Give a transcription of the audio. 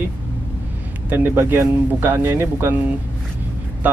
Dan di bagian bukaannya ini bukan.